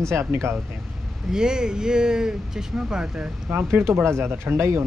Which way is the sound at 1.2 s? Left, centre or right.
Centre.